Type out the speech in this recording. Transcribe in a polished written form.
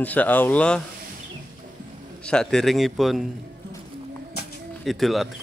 Insyaallah saderengipun Idul Adha.